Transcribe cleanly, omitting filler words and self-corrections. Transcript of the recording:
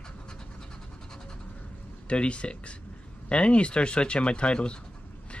36. And I need to start switching my titles.